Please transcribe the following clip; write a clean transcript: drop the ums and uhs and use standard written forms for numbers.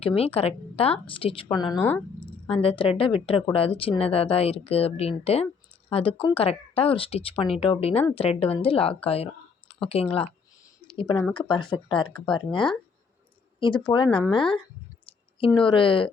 கரெக்டாக ஸ்டிச் பண்ணணும். அந்த த்ரெட்டை விட்டுறக்கூடாது, சின்னதாக தான் இருக்குது அப்படின்ட்டு. அதுக்கும் கரெக்டாக ஒரு ஸ்டிச் பண்ணிட்டோம் அப்படின்னா அந்த த்ரெட்டு வந்து லாக் ஆயிரும். ஓகேங்களா? இப்போ நமக்கு பர்ஃபெக்டாக இருக்குது பாருங்கள். இது போல் நம்ம இன்னொரு.